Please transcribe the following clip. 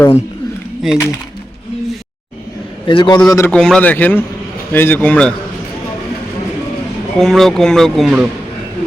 এই যে কত জাতের কুমড়া দেখেন, এই যে কুমড়া, কুমড়ো কুমড়ো কুমড়ো।